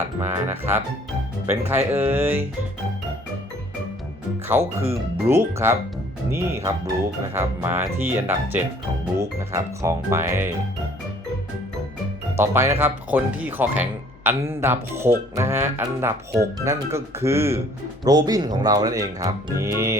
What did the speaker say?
ดมานะครับ เป็นใครเอ่ย เขาคือบรูคครับ นี่ครับบรูคนะครับ มาที่อันดับ 7 ของบรูคนะครับครองไป ต่อไปนะครับ คนที่คอแข็งอันดับ 6 นะฮะ อันดับ 6 นั่นก็คือโรบินของเรานั่นเองครับ นี่